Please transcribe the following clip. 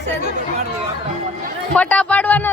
ફોટા પાડવાના.